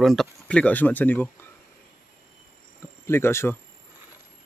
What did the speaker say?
Dakpile ga·su man·cha nibo. Dakpile ga·sua.